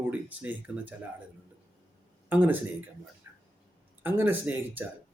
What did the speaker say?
കൂടി സ്നേഹിക്കുന്ന ചില ആളുകളുണ്ട്. അങ്ങനെ സ്നേഹിക്കാൻ പാടില്ല. അങ്ങനെ സ്നേഹിച്ചാൽ